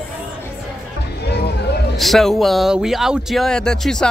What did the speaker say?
So we out here at the Chisa.